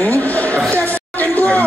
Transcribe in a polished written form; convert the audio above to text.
That fucking bro.